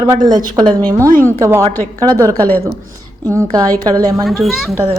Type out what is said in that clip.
Bottle తెచ్చుకోలేదు మేము. ఇంకా వాటర్ ఎక్కడ దొరకలేదు. ఇంకా ఇక్కడ లెమన్ జ్యూస్ ఉంటుంది.